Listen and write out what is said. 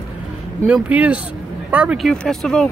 Milpitas Barbecue Festival.